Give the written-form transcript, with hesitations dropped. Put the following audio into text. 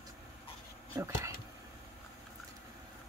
Okay.